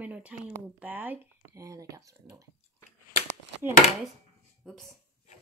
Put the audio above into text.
In a tiny little bag, and I got some in the way. Anyways, oops.